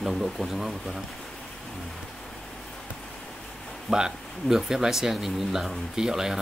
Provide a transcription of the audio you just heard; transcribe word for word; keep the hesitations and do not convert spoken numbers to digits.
Nồng độ cồn trong máu vượt quá. Bạn được phép lái xe thì là ký hiệu là R.